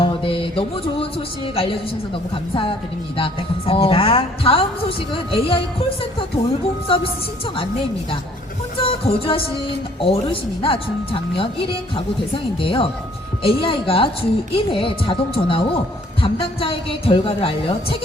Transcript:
네, 너무 좋은 소식 알려주셔서 너무 감사드립니다. 네, 감사합니다. 다음 소식은 AI 콜센터 돌봄 서비스 신청 안내입니다. 혼자 거주하신 어르신이나 중장년 1인 가구 대상인데요. AI가 주 1회 자동 전화 후 담당자에게 결과를 알려 체계